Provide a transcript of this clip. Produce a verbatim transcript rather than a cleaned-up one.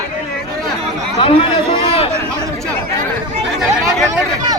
ಸನ್ಮಾನ್ಯ ಶ್ರೀ.